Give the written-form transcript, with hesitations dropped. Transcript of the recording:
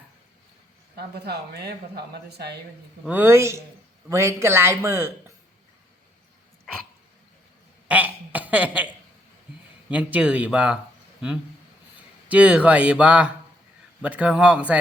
ถามพ่อเฒ่าแม่ พ่อเฒ่ามาแต่ไสบัดนี้ เฮ้ย บ่เห็นกันหลายมื้อ ยังจื่ออยู่บ่ หึ จื่อข่อยอยู่บ่ บัดข่อยฮ้องใส่